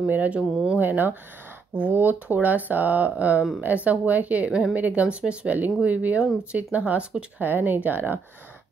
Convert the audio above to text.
मेरा जो मुंह है ना वो थोड़ा सा ऐसा हुआ है कि मेरे गम्स में स्वेलिंग हुई हुई है और मुझसे इतना खास कुछ खाया नहीं जा रहा।